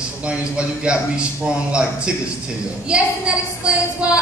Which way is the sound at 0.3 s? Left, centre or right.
Centre.